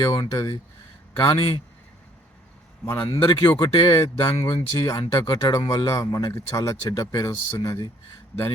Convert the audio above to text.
ఉంటుంది. కానీ మనందరికీ ఒకటే దాని గురించి అంటగట్టడం వల్ల మనకి చాలా చెడ్డ పేరు వస్తున్నది. దాని.